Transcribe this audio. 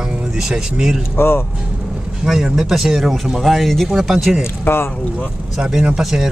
16 mil. Oh. Ngayon, may paserong sumakay. Hindi ko napansin eh. Ah. Sabi ng pasero,